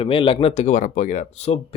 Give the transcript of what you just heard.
லக்னத்துக்கு வரப்போகிறார். ஸோ